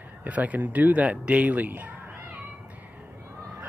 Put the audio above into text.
If I can do that daily,